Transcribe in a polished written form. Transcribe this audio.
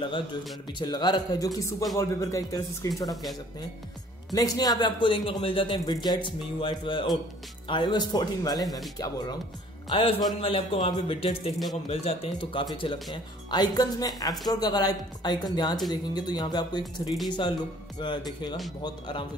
लगा जो इन्होंने पीछे लगा रखा है, जो कि सुपर वॉलपेपर का एक तरह से स्क्रीनशॉट आप कह सकते हैं। नेक्स्ट यहाँ पे आपको देखने को मिल जाते हैं widgets MIUI 12 iOS 14 वाले, मैं भी क्या बोल रहा हूँ, iOS 14 वाले आपको वहाँ पे विजेट्स देखने को मिल जाते हैं, तो काफ़ी अच्छे लगते हैं। आइकन्स में ऐप स्टोर का अगर आइकन ध्यान से देखेंगे तो यहाँ पे आपको एक 3D सा लुक दिखेगा, बहुत आराम से।